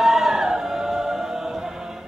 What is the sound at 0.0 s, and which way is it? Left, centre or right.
Music, centre.